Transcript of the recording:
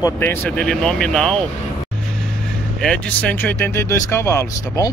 Potência dele nominal é de 182 cavalos, tá bom?